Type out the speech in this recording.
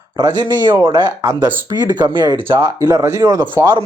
ரஜினியோட அந்த ஸ்பீடு கம்மியாயிடுச்சா, இல்லை ரஜினியோட அந்த ஃபார்ம்